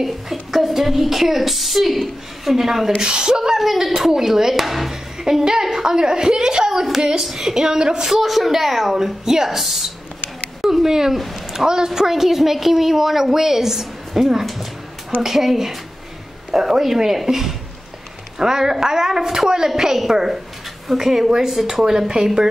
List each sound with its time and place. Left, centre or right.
0.0 s a woman's voice: centre
3.0 s a woman's voice: right
3.5 s a woman's voice: centre
5.2 s a woman's voice: right
7.5 s a woman's voice: right
8.0 s a woman's voice: centre
16.8 s a woman's voice: centre
18.4 s a woman's voice: centre